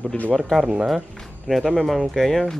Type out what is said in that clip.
Di luar karena ternyata memang kayaknya.